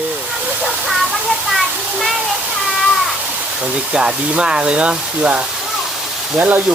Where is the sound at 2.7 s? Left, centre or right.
Centre.